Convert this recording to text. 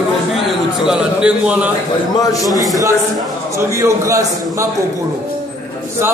Lobi ekotikala ndenge wana. Soki Grâce, soki yo Grâce Makokolo.